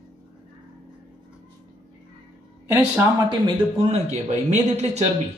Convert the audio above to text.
એને શા માટે મેદપૂર્ણ કહેવાય? મેદ એટલે ચરબી.